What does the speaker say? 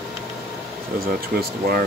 So as I twist the wire